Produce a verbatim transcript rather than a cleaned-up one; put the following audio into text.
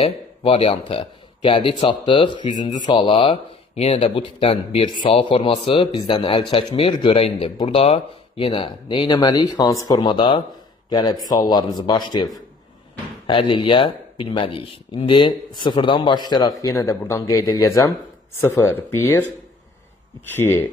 variantı. Gəldik, çatdıq yüzüncü suala. Yenə də bu tipdən bir sual forması bizdən əl çəkmir. Görək indi burada yenə nə etməliyik, hansı formada gəlib suallarımızı başlayıb həll eləyə bilməliyik. İndi sıfırdan başlayaraq yenə də buradan qeyd eləyəcəm. sıfır, bir, iki,